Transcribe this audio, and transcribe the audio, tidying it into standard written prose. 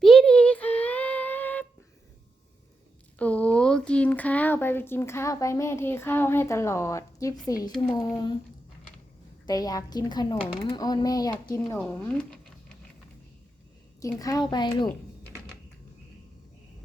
พี่ดีครับ โอ้กินข้าวไปไปกินข้าวไปแม่เทข้าวให้ตลอด24 ชั่วโมง แต่อยากกินขนมอ้อนแม่อยากกินขนม กินข้าวไปลูก